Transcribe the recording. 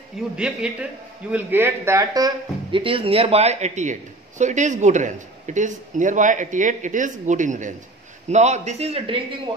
You dip it, you will get that it is nearby 88. So it is good range. It is nearby 88, it is good in range. Now this is drinking.